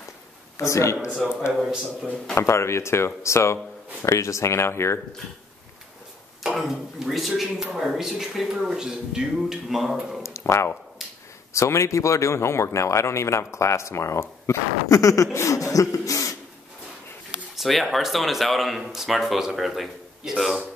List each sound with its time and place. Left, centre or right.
0.6 s a man's voice: left
1.2 s speech: centre
2.3 s speech: left
4.0 s speech: left
6.4 s speech: centre
10.2 s a sound: left
11.5 s speech: left
17.6 s speech: centre